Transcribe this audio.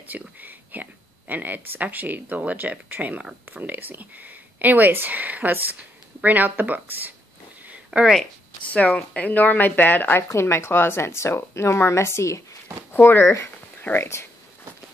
To him. And it's actually the legit trademark from Disney. Anyways, let's bring out the books. Alright, so ignore my bed. I cleaned my closet, so no more messy hoarder. Alright.